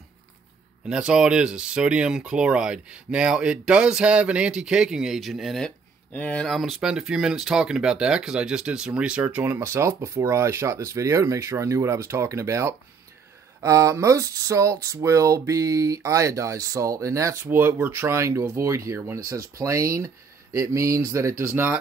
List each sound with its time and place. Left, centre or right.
0.8 s speech: centre
6.1 s speech: centre
6.5 s speech: centre; by 17.4 s right
17.5 s speech: right